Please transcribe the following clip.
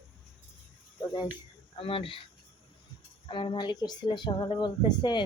তো গাইস, আমার মালিকের ছেলে সকালে বলতেছে।